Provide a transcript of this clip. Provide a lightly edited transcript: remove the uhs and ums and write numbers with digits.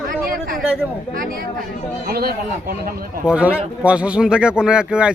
প্রশাসন থেকে কোনো কেউ।